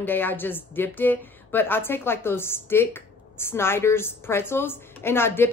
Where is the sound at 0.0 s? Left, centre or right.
Centre.